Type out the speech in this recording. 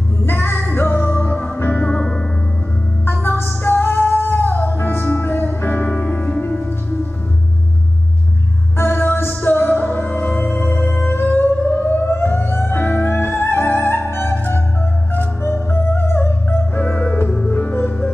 And I know, I know a storm is raging. I know a storm.